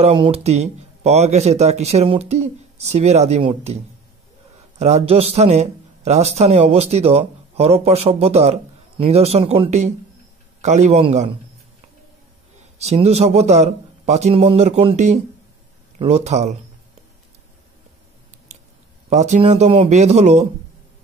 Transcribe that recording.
মূর্তি পাওয়া গেছে তা কিসের মূর্তি? শিবের আদি মূর্তি। রাজস্থানে অবস্থিত হরপ্পা সভ্যতার নিদর্শন কোনটি? কালীবঙ্গান। সিন্ধু সভ্যতার প্রাচীন বন্দর কোনটি? লোথাল। প্রাচীনতম বেদ হল?